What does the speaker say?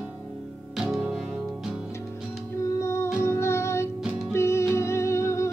You're more like the beer.